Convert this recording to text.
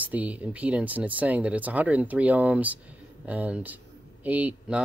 The impedance, and it's saying that it's 103 ohms and 8, 9.